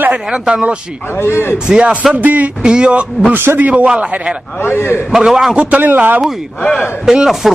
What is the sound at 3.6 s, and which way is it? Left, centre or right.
Speech, right.